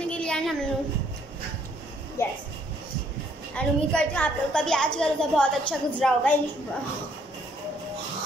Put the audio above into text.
के लिए हम लोग यस एंड उम्मीद करती हूँ आप लोग का भी आज का रोज़ा बहुत अच्छा गुजरा होगा।